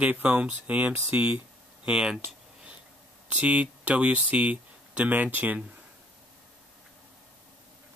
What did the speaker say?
Films, AMC, and TWC Dimension.